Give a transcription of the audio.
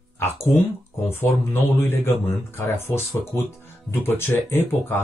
Acum, conform noului legământ care a fost făcut după ce epoca